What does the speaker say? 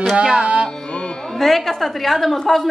Παιδιά, 10 στα 30 μας βάζουν.